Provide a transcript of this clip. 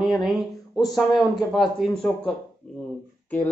नहीं। उस समय उनके पास 300 के।